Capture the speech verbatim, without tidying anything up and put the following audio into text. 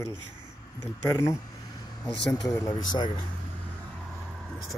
Del, del perno al centro de la bisagra. Está.